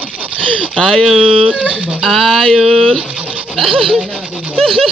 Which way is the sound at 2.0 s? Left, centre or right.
Centre.